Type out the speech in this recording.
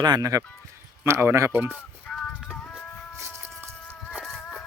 ราณนะครับ มาเอานะครับผม